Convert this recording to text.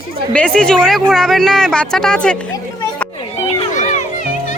বেশি জোরে ঘোরাবেন না, বাচ্চাটা আছে।